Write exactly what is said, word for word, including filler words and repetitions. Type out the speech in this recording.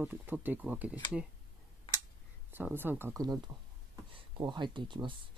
取っていくわけですね。さん三角成と、こう入っていきます。